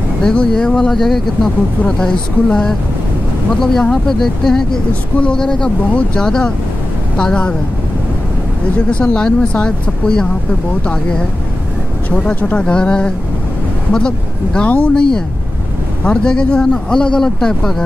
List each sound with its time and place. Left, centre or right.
0.2 s speech: centre
1.9 s speech: centre
8.9 s speech: centre
12.1 s speech: left